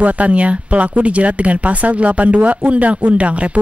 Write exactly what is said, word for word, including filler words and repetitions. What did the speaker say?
Perbuatannya, pelaku dijerat dengan pasal delapan puluh dua Undang-Undang Republik.